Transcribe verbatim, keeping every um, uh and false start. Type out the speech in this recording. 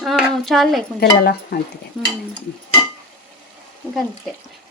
చాలులే కొంచెం. పిల్లలు అంతే. ఉమ్. ఇంకంతే.